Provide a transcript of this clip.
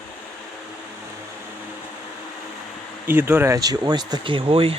І, до речі, ось такий гой.